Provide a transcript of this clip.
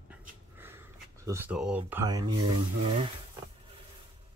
So this is the old Pioneer in here.